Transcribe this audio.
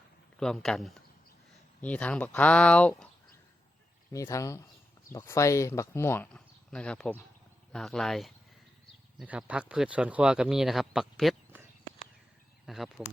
ร่วมกัน มีทั้งบักพร้าว มีทั้งบักไฟบักม่วงนะครับผมหลากหลาย นะครับผักพืชสวนครัวก็มีนะครับปักเพชร นะครับผม